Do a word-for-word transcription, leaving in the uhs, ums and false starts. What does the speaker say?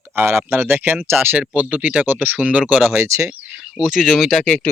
আর আপনারা দেখেন চাষের পদ্ধতিটা কত সুন্দর করা হয়েছে। উঁচু জমিটাকে একটু।